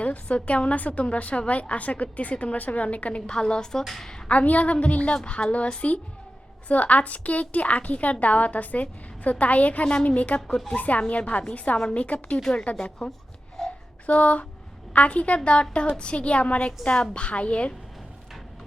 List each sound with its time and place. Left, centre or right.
0.0 s a woman's voice: left; by 4.1 s centre
4.3 s a woman's voice: left
9.8 s a woman's voice: centre
11.8 s a woman's voice: centre
12.0 s a woman's voice: left
12.4 s a woman's voice: centre
13.6 s a sound: centre
14.1 s a woman's voice: left